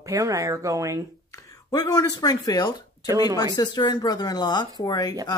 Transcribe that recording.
Pam and I are going. We're going to Springfield to meet my sister and brother-in-law for a